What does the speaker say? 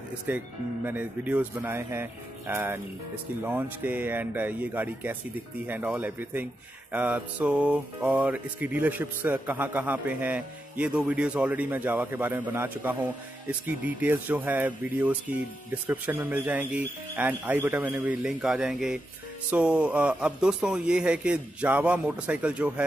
इसके मैंने वीडियोस बनाए हैं एंड इसकी लॉन्च के एंड ये गाड़ी कैसी दिखती है and all everything. सो और इसकी डीलरशिप्स कहाँ कहाँ पे हैं, ये दो वीडियोस ऑलरेडी मैं जावा के बारे में बना चुका हूँ। इसकी डिटेल्स जो है वीडियोस की डिस्क्रिप्शन में मिल जाएंगी and I button में भी लिंक आ जाएंगे। सो अब दोस्तों ये है कि जावा मोटरसाइकिल जो है।